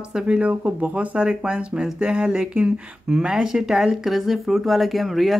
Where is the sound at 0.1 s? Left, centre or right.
Right.